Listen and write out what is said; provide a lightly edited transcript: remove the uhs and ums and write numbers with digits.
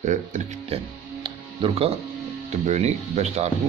الكتان. دركا تبعوني باش تعرفوا.